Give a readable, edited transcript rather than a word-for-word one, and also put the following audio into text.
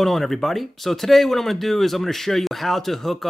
On, everybody? So today what I'm going to do is I'm going to show you how to hook